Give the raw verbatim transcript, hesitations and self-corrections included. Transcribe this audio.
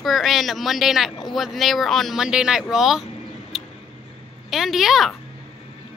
Were in Monday Night when they were on Monday Night Raw. And yeah.